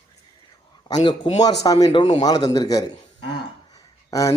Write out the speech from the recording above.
அங்கே குமார் சாமின்றவனு மாலை தந்திருக்காரு.